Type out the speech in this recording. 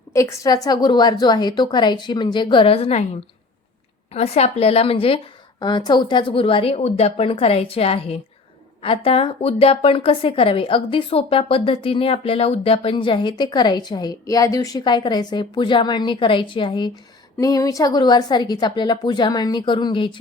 एक्स्ट्राचा गुरुवार जो आहे तो करायची म्हणजे गरज नाही. असे आपल्याला म्हणजे चौथ्याच गुरुवारी उद्यापन करायचे आहे. आता उद्यापन कसे करावे? अगदी सोप्या पद्धतीने आपल्याला उद्यापन जे आहे ते करायचे आहे. या दिवशी काय करायचं आहे? पूजा मांडणी करायची आहे. नेहमीच्या गुरुवारसारखीच आपल्याला पूजा मांडणी करून घ्यायची.